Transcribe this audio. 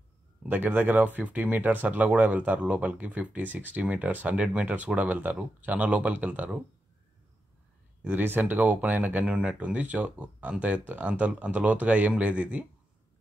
దగ్గర దగ్గర 50 మీటర్స్ అట్లా కూడా వెళ్తారు లోపలికి. 50, 60 మీటర్స్, 100 మీటర్స్ కూడా వెళ్తారు. చాలా లోపలికి వెళ్తారు. ఇది రీసెంట్గా ఓపెన్ అయిన గని ఉన్నట్టుంది. సో అంత లోతుగా ఏం లేదు ఇది.